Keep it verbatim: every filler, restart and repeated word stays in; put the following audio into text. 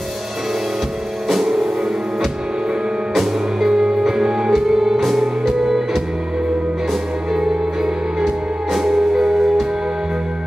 (no speech)